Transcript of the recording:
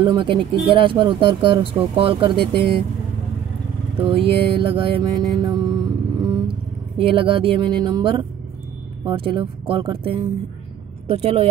Mechanic की garage पर उतर कर उसको कॉल कर देते हैं। तो ये लगाया मैंने ये लगा दिया मैंने नंबर, और चलो कॉल करते हैं। तो चलो।